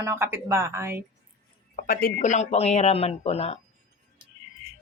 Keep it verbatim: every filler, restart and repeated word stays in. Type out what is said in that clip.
Ano, kapitbahay. Kapatid ko lang po ang hiraman ko na.